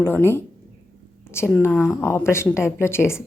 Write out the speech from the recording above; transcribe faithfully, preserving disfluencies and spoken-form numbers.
లోని చిన్న ఆపరేషన్ టైప్లో చేసి.